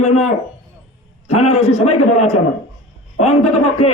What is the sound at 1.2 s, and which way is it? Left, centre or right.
Speech, left.